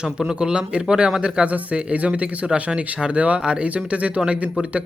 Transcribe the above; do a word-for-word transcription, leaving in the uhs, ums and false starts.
সম্পন্ন করলাম। এরপরে আমাদের কাজ হচ্ছে এই জমিতে কিছু রাসায়নিক সার দেওয়া। আর এই জমিটা যেহেতু অনেকদিন পরিত্যক্ত।